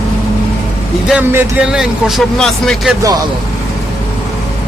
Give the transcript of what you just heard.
Йдемо медленненько, щоб нас не кидало.